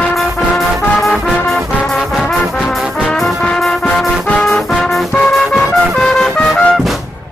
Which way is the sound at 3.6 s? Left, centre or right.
Centre.